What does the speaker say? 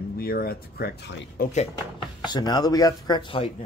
We are at the correct height. Okay, so now that we got the correct height and